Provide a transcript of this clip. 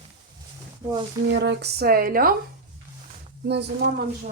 Розмір XL. Внизу на манжеті.